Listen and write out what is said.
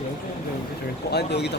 아, 근데 여기 다.